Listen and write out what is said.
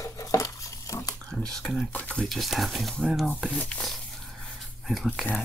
I'm just going to quickly just have a little bit a look at.